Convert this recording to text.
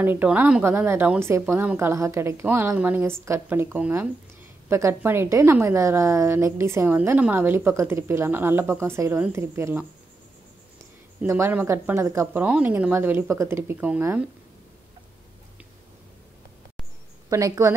பண்ணிட்டோம்னா நமக்கு வந்து அந்த ரவுண்ட் ஷேப் வந்து நமக்கு அழகாக கிடைக்கும். அதனால் அந்த மாதிரி நீங்கள் கட் பண்ணிக்கோங்க. இப்போ கட் பண்ணிவிட்டு நம்ம இந்த நெக் டிசைன் வந்து நம்ம வெளிப்பக்கம் திருப்பிடலாம். நல்ல பக்கம் சைடு வந்து திருப்பிடலாம். இந்த மாதிரி நம்ம கட் பண்ணதுக்கப்புறம் நீங்கள் இந்த மாதிரி வெளிப்பக்கம் திருப்பிக்கோங்க. இப்போ நெக் வந்து